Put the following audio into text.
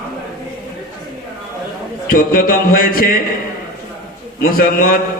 14তম হয়েছে মোসাম্মদ।